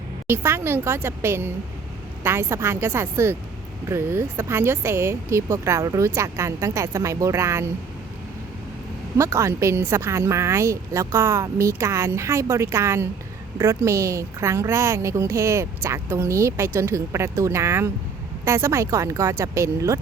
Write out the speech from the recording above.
อีกฟากหนึ่งก็จะเป็น ใต้สะพานกษัตริย์ศึก หรือสะพานยศเสที่พวกเรารู้จักกันตั้งแต่สมัยโบราณ เมื่อก่อนเป็นสะพานไม้แล้วก็มีการให้บริการรถเมล์ครั้งแรกในกรุงเทพจากตรงนี้ไปจนถึงประตูน้ำแต่สมัยก่อนก็จะเป็นรถ